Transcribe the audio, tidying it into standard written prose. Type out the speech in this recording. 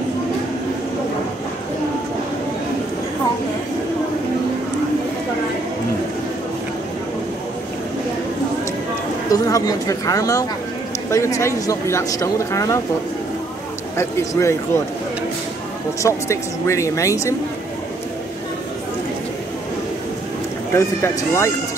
Doesn't have much of a caramel flavour taste, it's not really that strong with the caramel, but it's really good. Well, Chopsticks is really amazing. Don't forget to like and